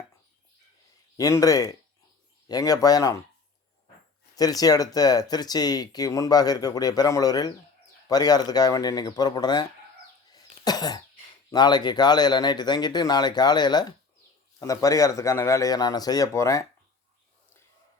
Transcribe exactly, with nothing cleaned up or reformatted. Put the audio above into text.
இன்று எங்கே பயணம்? திருச்சி அடுத்த திருச்சிக்கு முன்பாக இருக்கக்கூடிய பெரம்பலூரில் பரிகாரத்துக்காக வேண்டி இன்றைக்கி புறப்படுறேன். நாளைக்கு காலையில் நைட்டு தங்கிட்டு நாளைக்கு காலையில் அந்த பரிகாரத்துக்கான வேலையை நான் செய்ய போகிறேன்.